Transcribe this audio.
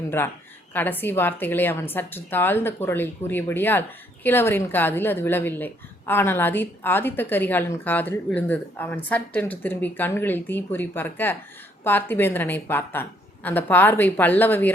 என்றான். கடைசி வார்த்தைகளை அவன் சற்று தாழ்ந்த குரலில் கூறியபடியால் கிழவரின் காதில் அது விழவில்லை. ஆனால் ஆதித்த கரிகாலன் காதில் விழுந்தது. அவன் சட்டென்று திரும்பி கண்களில் தீப்பொறி பறக்க பார்த்திபேந்திரனை பார்த்தான். அந்த பார்வை பல்லவ.